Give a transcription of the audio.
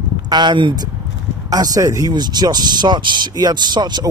And I said, he was just he had such a